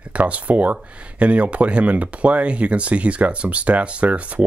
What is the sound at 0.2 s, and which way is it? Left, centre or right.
Speech, right.